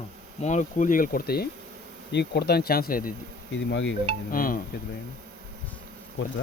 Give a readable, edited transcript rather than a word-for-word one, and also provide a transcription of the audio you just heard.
మామూలుగా కూలి ఈగలు కొడతాయి, ఈ కొడతానికి ఛాన్స్ లేదు ఇది. ఇది మగ ఈగ. చేతిలో వేయండి. పోతుందా?